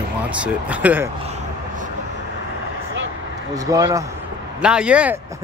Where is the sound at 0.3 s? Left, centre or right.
Centre.